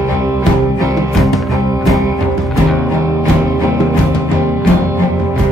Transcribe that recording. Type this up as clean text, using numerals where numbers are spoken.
(no speech)